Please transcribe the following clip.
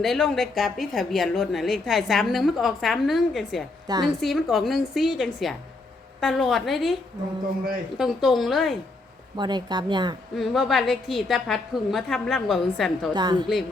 ได้ลงได้กลับที่ทะเบียนรถน่ะเลขท้าย31มันก็ออก31จังเสีย จ้ะ 14มันก็ออก14จังเสียตลอดเลยดิ ตรงๆเลย ตรงๆเลย บ่ได้กลับยาก ว่าบ้านเลขที่ตาพัดพึ่งมาทำร่างว่าจังซั่นเถอะ จ้ะ ถูกเลข